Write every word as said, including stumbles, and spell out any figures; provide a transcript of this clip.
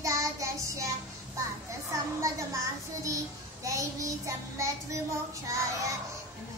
दातस्य पार्थसम्पदमासुरी दैवी सम्पद्विमोक्षाय।